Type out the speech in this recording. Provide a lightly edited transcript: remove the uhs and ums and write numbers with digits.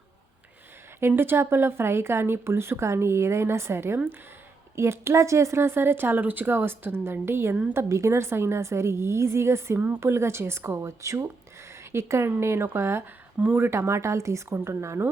ఎండు చేపల ఫ్రై కానీ పులుసు కానీ ఏదైనా సరే ఎట్లా చేసినా సరే చాలా రుచిగా వస్తుందండి. ఎంత బిగినర్స్ అయినా సరే ఈజీగా సింపుల్గా చేసుకోవచ్చు. ఇక్కడ నేను ఒక 3 టమాటాలు తీసుకుంటున్నాను.